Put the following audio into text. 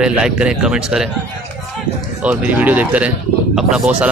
Like करें, comments करें और मेरी वीडियो देखते रहें। अपना बहुत सारा।